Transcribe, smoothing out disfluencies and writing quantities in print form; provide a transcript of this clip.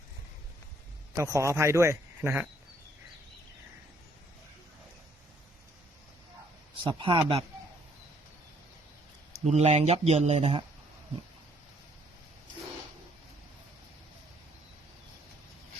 ต้องขออภัยด้วยนะฮะ สภาพแบบ รุนแรงยับเยินเลยนะฮะ